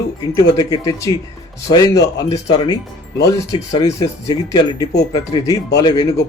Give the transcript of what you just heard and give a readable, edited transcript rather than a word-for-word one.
ఇంటి వద్దకే తెచ్చి స్వయంగా అందిస్తారని logistic services Jagtial depot ప్రతినిధి బాలె వేణుగోపాల్.